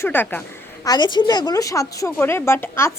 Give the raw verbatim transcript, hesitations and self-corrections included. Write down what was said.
টাকা। আগে ছিল এগুলো সাতশো করে, বাট আজ।